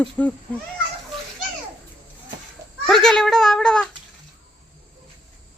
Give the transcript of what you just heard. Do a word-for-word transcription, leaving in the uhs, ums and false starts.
കുടിക്കല്ലേ, ഇവിടെ വാ, ഇവിടെ വാ.